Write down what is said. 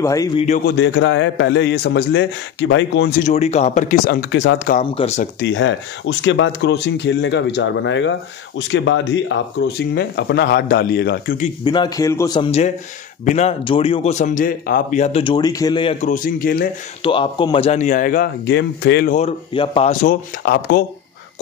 भाई वीडियो को देख रहा है पहले ये समझ ले कि भाई कौन सी जोड़ी कहां पर किस अंक के साथ काम कर सकती है, उसके बाद क्रॉसिंग खेलने का विचार बनाएगा, उसके बाद ही आप क्रॉसिंग में अपना हाथ डालिएगा। क्योंकि बिना खेल को समझे, बिना जोड़ियों को समझे आप या तो जोड़ी खेलें या क्रॉसिंग खेलें तो आपको मज़ा नहीं आएगा। गेम फेल हो या पास हो, आपको।